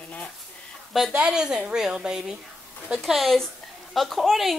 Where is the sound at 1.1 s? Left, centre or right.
Centre.